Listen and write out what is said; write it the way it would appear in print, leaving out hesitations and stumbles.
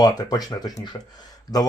Почне точніше. Давати.